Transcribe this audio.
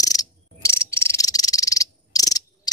(no speech)